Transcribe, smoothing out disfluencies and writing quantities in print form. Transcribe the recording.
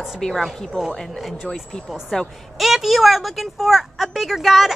To be around people and enjoys people. So if you are looking for a bigger guy to